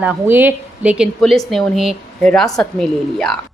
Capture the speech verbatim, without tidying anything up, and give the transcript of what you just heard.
हुए, लेकिन पुलिस ने उन्हें हिरासत में ले लिया।